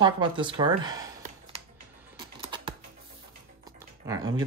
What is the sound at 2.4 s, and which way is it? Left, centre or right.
Typing, centre.